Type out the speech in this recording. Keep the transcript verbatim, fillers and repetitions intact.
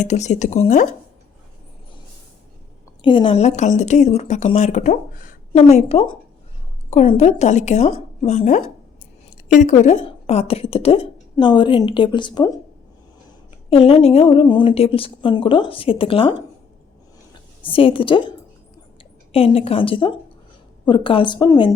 தூள் சேர்த்துக்கோங்க. இது நல்லா கலந்துட்டு இது ஒரு பக்கமாக இருக்கட்டும். நம்ம இப்போது குழம்பு தாளிக்கலாம் வாங்க. இதுக்கு ஒரு பாத்திரம் எடுத்துகிட்டு நான் ஒரு ரெண்டு டேபிள் ஸ்பூன், இல்லை நீங்கள் ஒரு மூணு டேபிள் ஸ்பூன் கூட சேர்த்துக்கலாம். சேர்த்துட்டு எண்ணெய் காஞ்சதும் ஒரு கால் ஸ்பூன் வெந்தயம்.